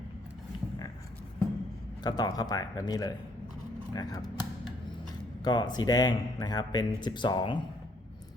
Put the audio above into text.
ก็ต่อเข้าไปแบบนี้เลย นะครับ ก็สีแดงนะครับเป็น 12